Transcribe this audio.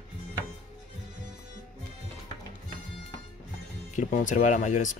Aquí lo podemos observar a mayores.